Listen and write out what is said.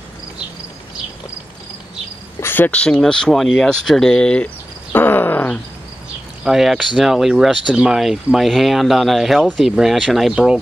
Fixing this one yesterday, I accidentally rested my hand on a healthy branch and I broke